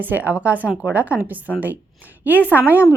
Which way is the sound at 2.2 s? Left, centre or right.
Right.